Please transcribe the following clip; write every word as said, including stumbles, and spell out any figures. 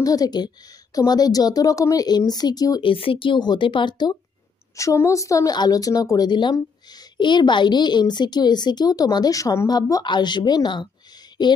থেকে তোমাদের যত রকমের এমসিকিউ এসিকিউ হতে পারতো সমস্ত আমি আলোচনা করে দিলাম। এর বাইরে এমসিকিউ এসিকিউ তোমাদের সম্ভাব্য আসবে না। এর।